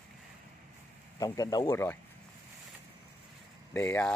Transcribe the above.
Trong trận đấu vừa rồi. Để.